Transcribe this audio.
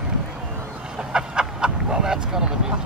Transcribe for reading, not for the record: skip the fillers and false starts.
Well, that's kind of a